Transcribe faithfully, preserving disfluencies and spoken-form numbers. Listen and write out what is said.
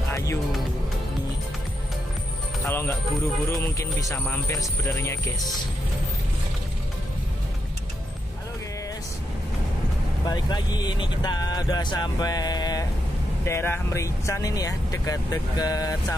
Ayu. Ini kalau nggak buru-buru mungkin bisa mampir sebenarnya guys. Halo guys, balik lagi, ini kita udah sampai daerah Mrican ini ya, dekat-dekat.